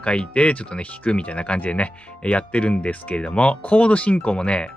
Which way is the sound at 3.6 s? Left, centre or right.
Left.